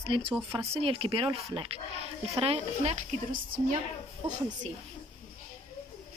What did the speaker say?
اللي متوفرة الصينية الكبيرة والفنيق. الفنيق كيديروا 650.